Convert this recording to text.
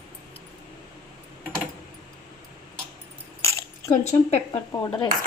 కొంచెం pepper powder.